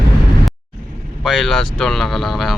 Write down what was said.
पहिलाच टोल नाका लागला.